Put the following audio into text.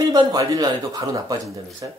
일반 관리를 안 해도 바로 나빠진다면서요?